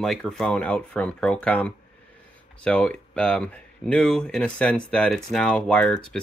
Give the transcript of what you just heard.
Microphone out from Procomm. So new in a sense that it's now wired